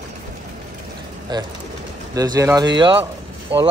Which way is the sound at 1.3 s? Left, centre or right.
Centre.